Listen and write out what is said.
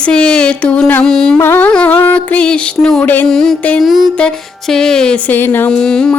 సేతునమ్మా కృష్ణుడెంతెంత చేసెనమ్మా.